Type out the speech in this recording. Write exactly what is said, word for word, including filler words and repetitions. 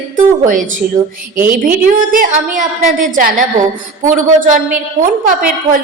মৃত্যু হয়েছিল। এই ভিডিওতে আমি আপনাদের জানাবো পূর্বজন্মের কোন পাপের ফলে।